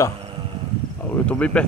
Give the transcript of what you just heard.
Eu tô bem perto.